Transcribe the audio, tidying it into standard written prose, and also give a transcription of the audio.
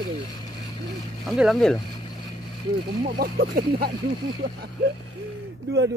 Ambil, ambil. Wih, kemak baru kena dua. Dua, dua.